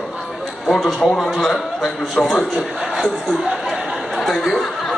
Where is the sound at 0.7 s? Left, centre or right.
Centre.